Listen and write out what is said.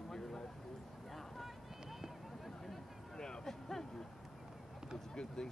Here last year? Yeah. No, she's injured. It's a good thing.